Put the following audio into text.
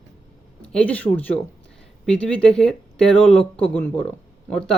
এই যে সূর্য পৃথিবী থেকে 13 লক্ষ গুণ বড়, অর্থাৎ।